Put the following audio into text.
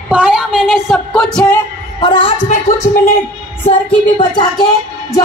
पाया मैंने सब कुछ है और आज मैं कुछ मिनट सर की भी बचा के।